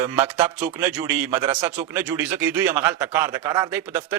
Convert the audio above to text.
مکتب څوک نه جوړي، مدرسه څوک نه جوړي، ځکه دوی همغلته کار د قرار دی په دفتر.